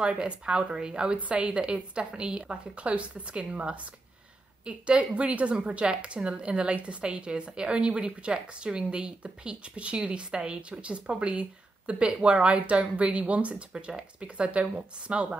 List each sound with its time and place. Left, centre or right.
0.0 s a woman's voice: right